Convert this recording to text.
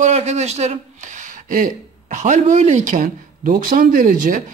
Arkadaşlarım. Hal böyleyken 90 derece.